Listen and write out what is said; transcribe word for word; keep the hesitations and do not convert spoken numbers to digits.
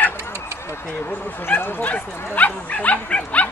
Maar tegenwoordig is het wel altijd.